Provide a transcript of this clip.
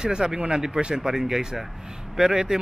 Sinasabing 100% pa rin guys ah. Pero ito yung